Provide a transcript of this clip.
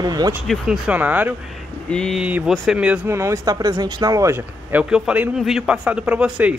Um monte de funcionário e você mesmo não está presente na loja. É o que eu falei num vídeo passado para vocês.